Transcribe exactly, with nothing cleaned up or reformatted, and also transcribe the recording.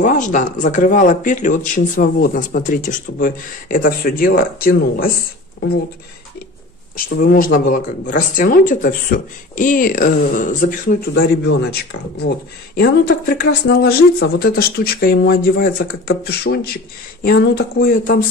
Важно, закрывала петли очень свободно, смотрите, чтобы это все дело тянулось, вот, чтобы можно было как бы растянуть это все и э, запихнуть туда ребеночка, вот. И оно так прекрасно ложится, вот эта штучка ему одевается как капюшончик, и оно такое там.